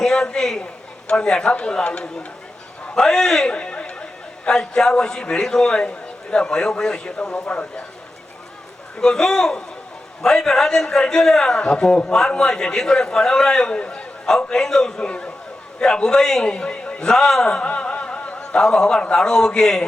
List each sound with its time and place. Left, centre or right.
0.0 s a man's voice: centre
2.9 s a man's voice: centre
3.5 s chatter: centre
4.4 s a man's voice: centre
9.0 s a man's voice: centre
18.6 s a man's voice: centre